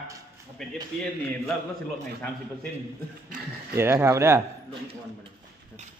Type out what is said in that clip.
ถ้าเป็น FC นี่เราสิลดให้ 30% เดี๋ยวนะครับเด้อ ลงอ่อนไปเลย